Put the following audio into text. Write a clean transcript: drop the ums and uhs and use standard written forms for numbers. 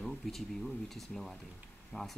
BGP ကို register မလုပ်ရသေးဘူး။ RC။